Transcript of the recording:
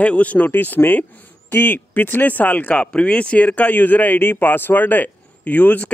है उस नोटिस में कि पिछले साल का प्रीवियस ईयर का user ID password use.